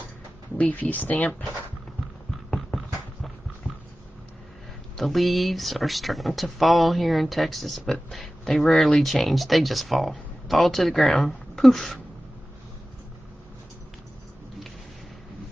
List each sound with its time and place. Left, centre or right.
0.6 s speech: left
2.5 s a sound: centre
4.9 s speech: centre